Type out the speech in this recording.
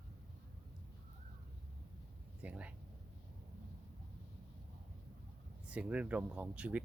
เสียงอะไร เสียงรื่นรมของชีวิต